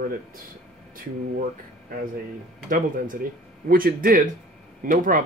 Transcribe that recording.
It to work as a double density, which it did, no problem.